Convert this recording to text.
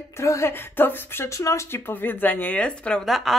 Trochę to w sprzeczności powiedzenie jest, prawda?